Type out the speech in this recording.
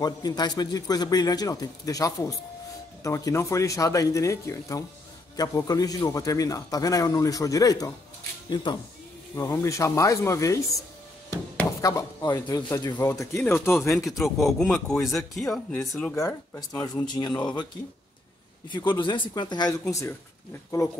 Pode pintar em cima de coisa brilhante não, tem que deixar fosco. Então aqui não foi lixado ainda nem aqui, ó. Então daqui a pouco eu lixo de novo pra terminar. Tá vendo aí, não lixou direito, ó? Então, nós vamos lixar mais uma vez pra ficar bom. Ó, então ele tá de volta aqui, né? Eu tô vendo que trocou alguma coisa aqui, ó, nesse lugar. Parece que tem uma juntinha nova aqui. E ficou R$ 250 o conserto, né? Colocou.